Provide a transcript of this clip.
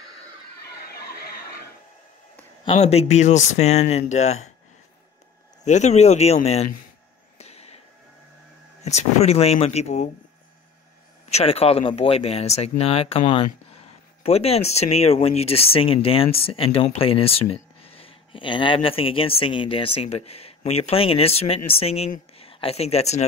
I'm a big Beatles fan, and they're the real deal, man. It's pretty lame when people try to call them a boy band. It's like, nah, come on. Boy bands to me are when you just sing and dance and don't play an instrument. And I have nothing against singing and dancing, but when you're playing an instrument and singing, I think that's another.